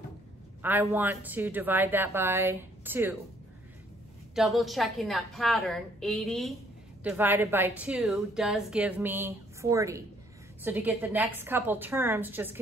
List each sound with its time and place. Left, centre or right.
0.6 s a woman's voice: centre
4.4 s a woman's voice: centre